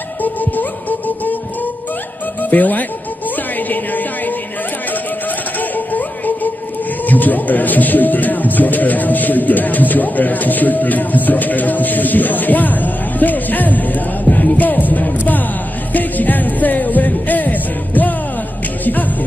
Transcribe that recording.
Feel ไว้ Sorry, Jana. Sorry, Jana. Sorry, Jana. You got ass to shake that. You got ass to shake that. You got ass to shake that. You got ass to shake that. One, two and four, five, six and seven, eight, one up.